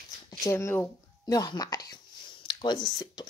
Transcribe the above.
Aqui é meu armário. Coisa simples.